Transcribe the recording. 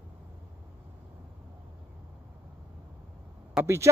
A pichar.